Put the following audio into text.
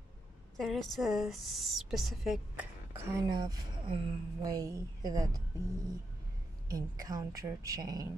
There is a specific kind of way that we encounter change.